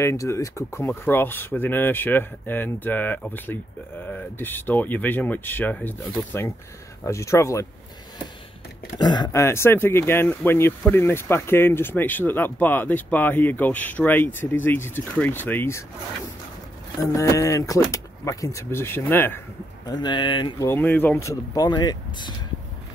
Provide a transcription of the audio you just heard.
Danger that this could come across with inertia and obviously distort your vision, which isn't a good thing as you're travelling. Same thing again, when you're putting this back in, just make sure that this bar here goes straight. It is easy to crease these. And then click back into position there. And then we'll move on to the bonnet.